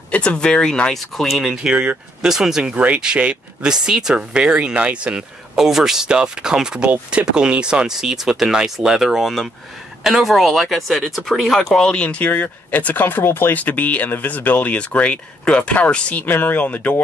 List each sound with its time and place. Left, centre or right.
0.1 s speech: centre
1.7 s speech: centre; by 16.9 s left